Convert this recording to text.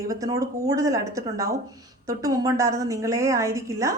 ദൈവത്തിനോട് കൂടുതൽ അടുത്തിട്ടുണ്ടാവും. തൊട്ട് മുമ്പുണ്ടായിരുന്ന നിങ്ങളേ ആയിരിക്കില്ല.